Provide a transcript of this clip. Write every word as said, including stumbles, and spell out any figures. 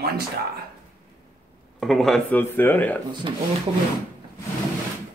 Monster. Why so serious? That's an overcoming.